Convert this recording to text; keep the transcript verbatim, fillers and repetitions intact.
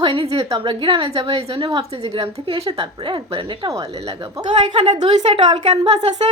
হয়নি, যেহেতু আমরা গ্রামে যাবো এই জন্য ভাবছি যে গ্রাম থেকে এসে তারপরে একবার এটা ওয়ালে লাগাবো। তো এখানে দুই সেট ওয়াল ক্যানভাস আছে।